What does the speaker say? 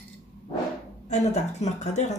أنا ضعفت المقادير.